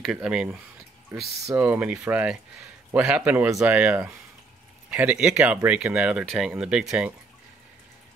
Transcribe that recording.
I mean, there's so many fry. What happened was I had an ick outbreak in that other tank, in the big tank.